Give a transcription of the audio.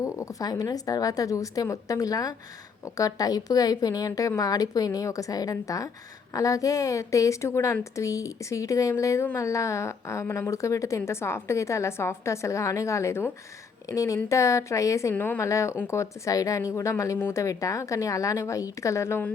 ఒక 5 మినిట్స్ తర్వాత చూస్తే మొత్తం ఇలా ఒక టైపుగా అయిపోయినాయి, అంటే మాడిపోయినాయి ఒక సైడ్ అంతా. అలాగే టేస్ట్ కూడా అంత స్వీట్గా ఏం లేదు. మళ్ళా మనం ఉడకబెడితే ఎంత సాఫ్ట్గా అయితే అలా సాఫ్ట్ అసలు కానే కాలేదు. నేను ఎంత ట్రై చేసినో మళ్ళీ ఇంకో సైడ్ అని కూడా మళ్ళీ మూత పెట్టా, కానీ అలానే వైట్ కలర్లో.